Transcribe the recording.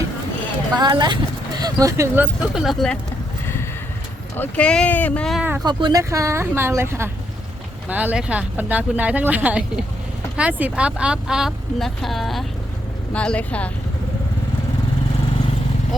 มาแล้ว มาถึงรถตู้เราแล้ว โอเค มาขอบคุณนะคะ มาเลยค่ะ มาเลยค่ะบรรดาคุณนายทั้งหลาย 50 up up up นะคะ มาเลยค่ะ